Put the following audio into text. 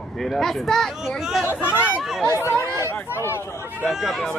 Pass back. There you go. Come on. Back up now.